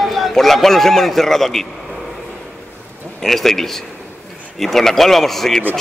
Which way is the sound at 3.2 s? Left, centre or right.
Centre.